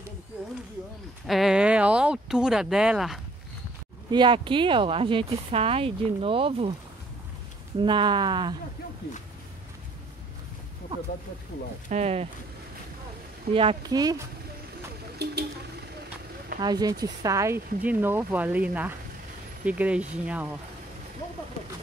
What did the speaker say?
Anos e anos. É, ó a altura dela. E aqui, ó, a gente sai de novo na... E aqui é o quê? Propriedade particular. É. E aqui a gente sai de novo ali na igrejinha, ó.